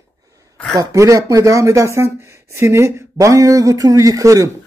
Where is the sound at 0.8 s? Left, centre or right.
Right.